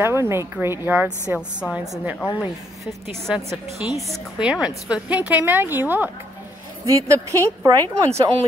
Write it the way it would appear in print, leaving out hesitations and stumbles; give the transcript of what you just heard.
That would make great yard sale signs, and they're only 50 cents a piece. Clearance for the pink. Hey, Maggie, look. The pink bright ones are only